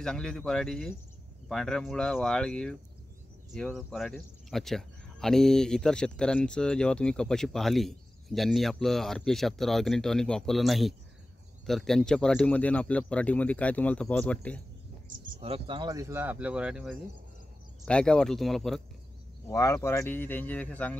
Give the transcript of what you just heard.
चांगली होती पराठीची, पांढऱ्या मुळा वाळ गीळ हे होतं पराठी. अच्छा, आणि इतर शेतकऱ्यांचं जेव्हा तुम्ही कपाशी पाहिली, ज्यांनी आपलं RPH 76 organic tonic वापरलं नाही, तर त्यांच्या पराठीमध्ये आणि आपल्या पराठीमध्ये काय तुम्हाला तफावत वाटते? फरक चांगला दिसला आपल्या पराठीमध्ये. काय काय वाटलं तुम्हाला फरक? वाळ पराठीची त्यांच्यापेक्षा चांगली.